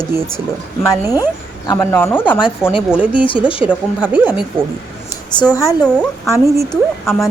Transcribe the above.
দিয়েছিল, মানে আমার ননদ আমায় ফোনে বলে দিয়েছিল, সেরকমভাবেই আমি করি। সো হ্যালো, আমি ঋতু, আমার।